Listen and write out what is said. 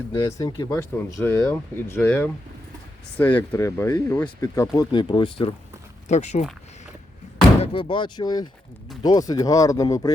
Ріднесенький, бачите, он GM і GM. Все як треба. І ось підкапотний простір. Так що, як ви бачили, досить гарно ми.